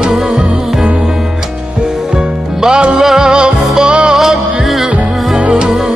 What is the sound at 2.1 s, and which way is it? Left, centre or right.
Music, right.